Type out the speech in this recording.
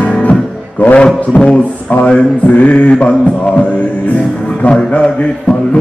Gott muss ein Seemann sein, keiner geht verloren.